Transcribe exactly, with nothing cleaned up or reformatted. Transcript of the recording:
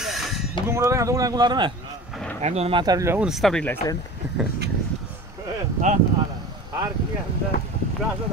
Bugun Murod aka tug'ilgan kunlarimi? Endi uni man tabriklayman, uni siz tabriklaysiz endi. Ha? Har kelganda.